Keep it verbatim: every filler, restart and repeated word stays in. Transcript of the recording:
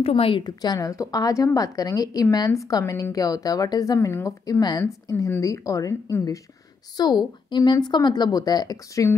To my YouTube channel. तो आज हम बात करेंगे इमेंस का मीनिंग क्या होता है, what is the meaning of immense in Hindi और in English. So immense का मतलब होता है एक्सट्रीमली।